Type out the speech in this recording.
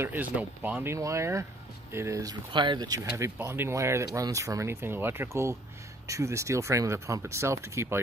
There is no bonding wire. It is required that you have a bonding wire that runs from anything electrical to the steel frame of the pump itself to keep all